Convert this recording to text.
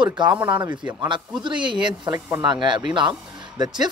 ஒரு காமனான விஷயம். ஆனால் குதிரையை ஏன் செலக்ட் பண்ணாங்க அப்படின்னா, இந்த செஸ்